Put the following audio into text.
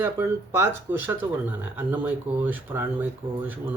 आपण पाच कोशाचं वर्णन आहे. अन्नमय कोश, प्राणमय कोश,